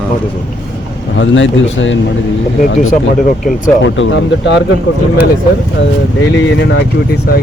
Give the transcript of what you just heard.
ಮಾಡಿರೋದು. 15 ದಿವಸ ಏನು ಮಾಡಿದ್ದೀವಿ? 15 ದಿವಸ ಮಾಡಿರೋ ಕೆಲಸ. ಫೋಟೋಗಳು. ನಮ್ಮದು ಟಾರ್ಗೆಟ್ ಕೊಟ್ಟಿದ ಮೇಲೆ ಸರ್, ಡೈಲಿ ಏನೇನು ಆಕ್ಟಿವಿಟೀಸ್.